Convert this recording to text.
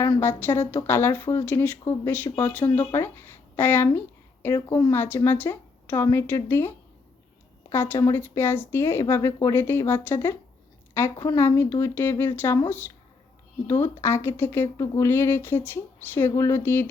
কারণ বাচ্চারা তো কালারফুল জিনিস খুব বেশি পছন্দ করে, তাই আমি এরকম মাঝে মাঝে টমেটো দিয়ে, কাঁচামরিচ, পেঁয়াজ দিয়ে এভাবে করে দিই বাচ্চাদের। এখন আমি 2 টেবিল চামচ দুধ আগে থেকে একটু গুলিয়ে রেখেছি, সেগুলো দিয়ে।